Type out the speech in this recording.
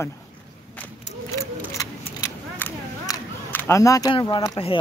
I'm not going to run up a hill.